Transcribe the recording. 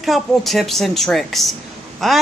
Couple tips and tricks.